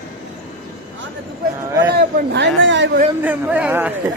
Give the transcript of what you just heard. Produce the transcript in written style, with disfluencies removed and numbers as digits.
આને દુબઈ બોલાયો પણ નાઈ નહીં આવ્યો, એમને એમ આવ્યો.